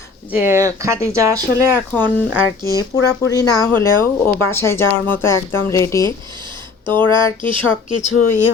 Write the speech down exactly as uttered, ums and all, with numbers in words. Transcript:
যে খাদিজা আসলে এখন আর কি পুরাপুরি না হলেও ও বাসায় যাওয়ার মতো একদম রেডি। তো ওরা আর কি সব কিছু।